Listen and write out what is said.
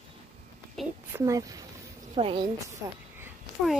It's my friend's friend.